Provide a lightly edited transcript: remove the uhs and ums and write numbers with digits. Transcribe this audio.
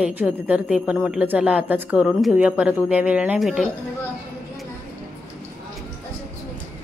घ्यायची होती, तर ते पण म्हटलं चला आताच करून घेऊया, परत उद्या वेळ नाही भेटेल.